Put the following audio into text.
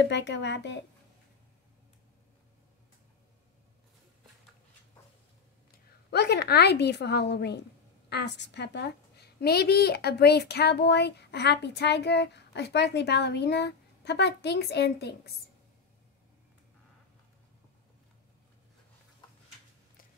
Rebecca Rabbit. What can I be for Halloween? Asks Peppa. Maybe a brave cowboy, a happy tiger, a sparkly ballerina. Peppa thinks and thinks.